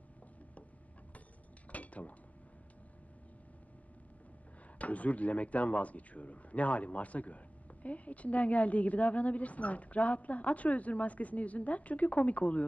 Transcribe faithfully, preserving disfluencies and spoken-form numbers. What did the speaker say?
Tamam. Özür dilemekten vazgeçiyorum. Ne halin varsa gör. Eh, içinden geldiği gibi davranabilirsin artık. Rahatla. At şu özür maskesini yüzünden çünkü komik oluyor.